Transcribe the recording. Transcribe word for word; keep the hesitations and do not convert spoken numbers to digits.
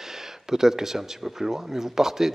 Peut-être que c'est un petit peu plus loin, mais vous partez.